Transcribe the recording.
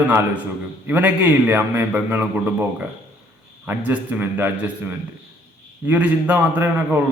ഒന്ന് ആലോചിച്ച് നോക്ക്. ഇവനൊക്കെ ഇല്ലേ അമ്മയും പെങ്ങളും കുടുംബമൊക്കെ? അഡ്ജസ്റ്റ്മെന്റ് അഡ്ജസ്റ്റ്മെന്റ്, ഈ ഒരു ചിന്ത മാത്രമേ ഇവനൊക്കെ ഉള്ളൂ.